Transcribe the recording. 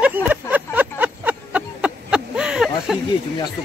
Офигеть, у меня столько.